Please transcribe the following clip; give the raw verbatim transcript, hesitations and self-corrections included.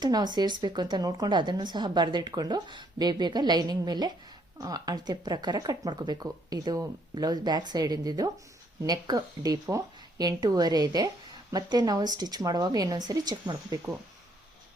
ನಾವು ಸೇರಿಸ್ಬೇಕು ಅಂತ ನೋಡಿಕೊಂಡು ಅದನ್ನು ಸಹ ಬರೆದಿಟ್ಕೊಂಡು ಬೇಗ ಬೇಗ ಲೈನಿಂಗ್ ಮೇಲೆ ಅಳತೆ ಪ್ರಕಾರ ಕಟ್ ಮಾಡ್ಕೋಬೇಕು. ಇದು ಬ್ಲೌಸ್ ಬ್ಯಾಕ್ ಸೈಡಿಂದಿದು ನೆಕ್ ಡೀಪು ಎಂಟೂವರೆ ಇದೆ. ಮತ್ತೆ ನಾವು ಸ್ಟಿಚ್ ಮಾಡುವಾಗ ಇನ್ನೊಂದ್ಸರಿ ಚೆಕ್ ಮಾಡ್ಕೋಬೇಕು.